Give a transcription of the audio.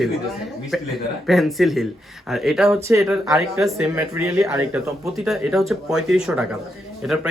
Pencil hill. আর এটা হচ্ছে এটার আরেকটা সেম ম্যাটেরিয়ালই আরেকটা। তো প্রতিটা এটা হচ্ছে 3500 টাকা। এটার।